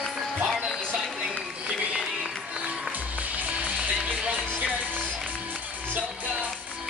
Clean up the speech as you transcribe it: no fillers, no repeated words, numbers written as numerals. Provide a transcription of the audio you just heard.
Part of the cycling community. Thank you, Ronnie Skirts, Soka.